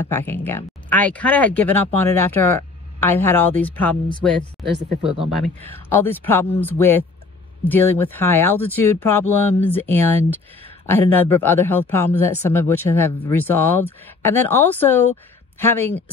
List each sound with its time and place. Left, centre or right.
0.0 s speech: centre